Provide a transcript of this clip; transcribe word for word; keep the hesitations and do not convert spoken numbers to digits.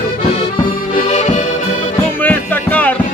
Tu comeste a carne.